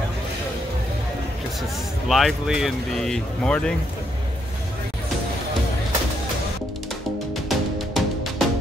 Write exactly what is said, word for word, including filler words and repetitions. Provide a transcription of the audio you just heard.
This is lively in the morning.